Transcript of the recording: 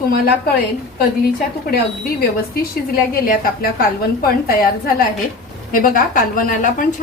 तुम्हाला कळेल करलीच्या तुकड्या अगदी व्यवस्थित शिजल्या गेल्यात. आपल्या कालवण पण तयार झालं आहे. हे बघा, कालवणाला पण छान.